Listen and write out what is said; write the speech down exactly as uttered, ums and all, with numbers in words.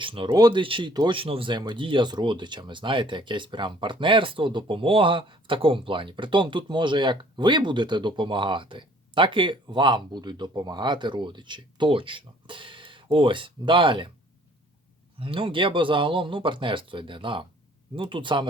Родичі, точно взаємодія з родичами. Знаєте, якесь прям партнерство, допомога в такому плані. Притом тут може як ви будете допомагати, так і вам будуть допомагати родичі. Точно. Ось, далі. Ну, Гебо загалом, ну, партнерство йде, да. Ну, тут саме.